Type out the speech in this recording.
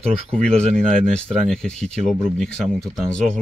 Trošku vylezený na jednej strane, keď chytil obrubník, sa mu to tam zohlo.